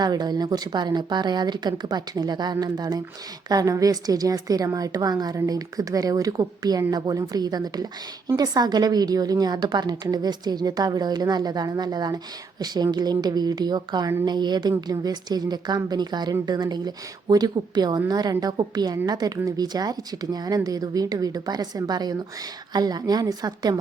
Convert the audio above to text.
തവിട് ഓയിലിനെ കുറിച്ച് പറയുന്നത് പറയാതിരിക്കാൻ എനിക്ക് പറ്റണില്ല. കാരണം എന്താണ്? കാരണം വേസ്റ്റേജ് ഞാൻ സ്ഥിരമായിട്ട് വാങ്ങാറുണ്ട്. എനിക്ക് ഇതുവരെ ഒരു കുപ്പി എണ്ണ പോലും ഫ്രീ തന്നിട്ടില്ല. എന്റെ സകല വീഡിയോയിലും ഞാൻ അത് പറഞ്ഞിട്ടുണ്ട്, വേസ്റ്റേജിന്റെ തവിട് ഓയിൽ നല്ലതാണ് നല്ലതാണ്. പക്ഷേ എങ്കിൽ എന്റെ വീഡിയോ കാണുന്ന ഏതെങ്കിലും വേസ്റ്റേജിന്റെ കമ്പനിക്കാരുണ്ടെന്നുണ്ടെങ്കിൽ ഒരു കുപ്പിയോ ഒന്നോ രണ്ടോ കുപ്പി എണ്ണ തരുമെന്ന് വിചാരിച്ചിട്ട് ഞാൻ എന്ത് ചെയ്തു, വീണ്ടും വീണ്ടും പരസ്യം പറയുന്നു. അല്ല, ഞാൻ സത്യം.